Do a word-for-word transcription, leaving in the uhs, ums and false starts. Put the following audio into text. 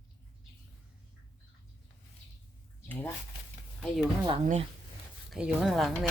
ไหนล่ะ ใครอยู่ข้างหลังเนี่ย ใครอยู่ข้างหลังเนี่ย